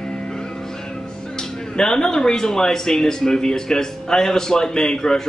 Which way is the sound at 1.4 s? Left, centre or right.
Left.